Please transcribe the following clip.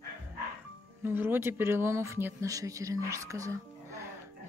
Ну, вроде переломов нет, наш ветеринар сказал.